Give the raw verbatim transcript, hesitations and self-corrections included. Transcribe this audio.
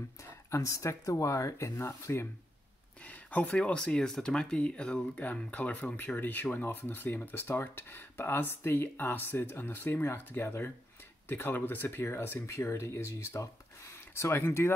And stick the wire in that flame. Hopefully what we'll see is that there might be a little um, colourful impurity showing off in the flame at the start, but as the acid and the flame react together, the colour will disappear as the impurity is used up. So I can do that.